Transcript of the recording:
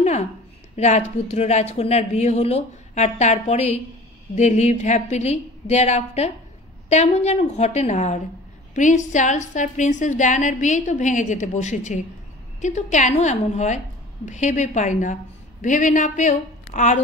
না, রাজপুত্র রাজকন্যার বিয়ে হলো আর তারপরেই they lived happily thereafter, তেমন যেন ঘটে না আর। প্রিন্স চার্লস আর প্রিন্সেস ডায়ানার বিয়েই তো ভেঙে যেতে বসেছে। কিন্তু কেন এমন হয় ভেবে পাই না। ভেবে না পেয়েও আরও।